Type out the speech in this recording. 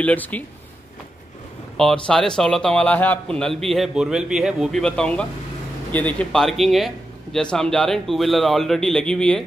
Wheelers की, और सारे सहूलतों वाला है। आपको नल भी है, बोरवेल भी है, वो भी बताऊंगा। ये देखिए पार्किंग है, जैसा हम जा रहे हैं, two wheeler already लगी हुई है।